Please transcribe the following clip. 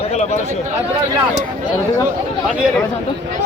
1200।